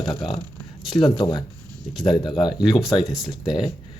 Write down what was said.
7년 동안 기다리다가 7살이 됐을 때.